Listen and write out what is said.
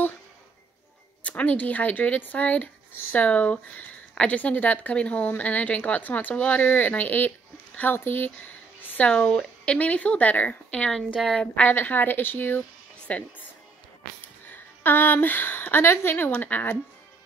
On the dehydrated side, so I just ended up coming home and I drank lots and lots of water and I ate healthy, so it made me feel better, and I haven't had an issue since. Another thing I want to add.